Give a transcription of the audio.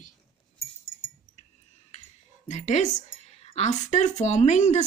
That is, after forming the